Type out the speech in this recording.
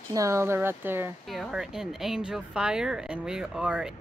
No, they're right there. We are in Angel Fire and we are